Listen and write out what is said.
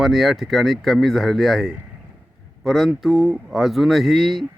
या ठिकाणी कमी झालेले आहे, परंतु अजूनही.